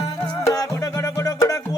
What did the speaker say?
నా కొడ కొడ కొడ కొడ.